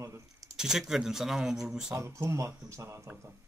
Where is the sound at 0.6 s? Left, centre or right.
Centre.